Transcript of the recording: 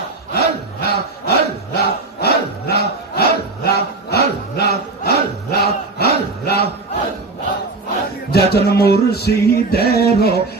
আল্লাহ আল্লাহ আল্লাহ আল্লাহ আল্লাহ আল্লাহ আল্লাহ। যজন মুর্শিদের।